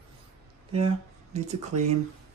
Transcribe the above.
Yeah, needs a clean.